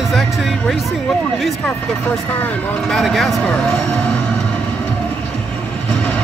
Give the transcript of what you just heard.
Is actually racing with the police car for the first time on Madagascar.